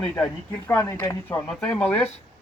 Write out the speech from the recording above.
Не йде, ні кілька не йде, нічого. Но цей малиш.